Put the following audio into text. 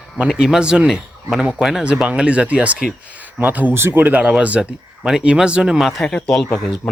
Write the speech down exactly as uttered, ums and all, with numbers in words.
মানে ইমার জন্যে, মানে কয় না যে বাঙালি জাতি আজকে মাথা উঁচু করে দাঁড়াবার জাতি, মানে ইমার জন্যে মাথা একটা তল পাকে।